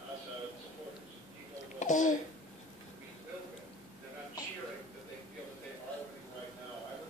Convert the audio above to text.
Assad supporters. People will say, "We will win." They're not cheering, but they feel that they are winning right now. I would